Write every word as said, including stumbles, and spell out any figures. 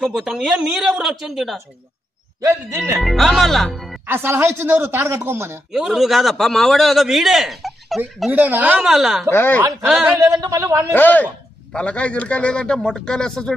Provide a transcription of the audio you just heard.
పోతాను. ఏ మీరెవరు వచ్చింది? మళ్ళా ఆ సలహా ఇచ్చింది ఎవరు? తాడు కట్టుకోమని ఎవరు కాదప్ప, మావాడే వీడే. వీడేనా? మళ్ళా లేదంటే మళ్ళీ తలకాయ గిలకాయ లేదంటే మొటకాయలు వేస్తా చూడు.